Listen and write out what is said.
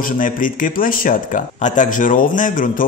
Плиткой площадка, а также ровная грунтовая.